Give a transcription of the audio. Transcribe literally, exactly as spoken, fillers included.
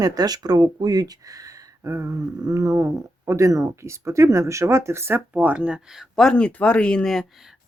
Теж провокують е, ну, одинокість. Потрібно вишивати все парне. Парні тварини.